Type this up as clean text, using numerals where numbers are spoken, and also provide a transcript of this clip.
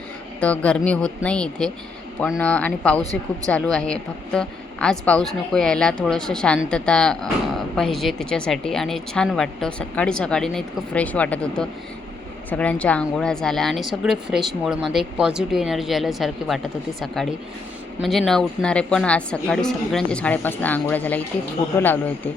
तर गरमी होत नाही इथे पण. आणि पाऊसही खूप चालू आहे. फक्त आज पाऊस नको यायला, थोडंसं शांतता पाहिजे त्याच्यासाठी. आणि छान वाटतं सकाळी सकाळी ना, इतकं फ्रेश वाटत होतं. सगळ्यांच्या आंघोळ्या झाल्या आणि सगळे फ्रेश मोडमध्ये, एक पॉझिटिव्ह एनर्जी आल्यासारखी वाटत होती सकाळी. म्हणजे न उठणारे पण आज सकाळी सगळ्यांचे 5:30ला आंघोळ्या झाल्या. इथे फोटो लावले होते.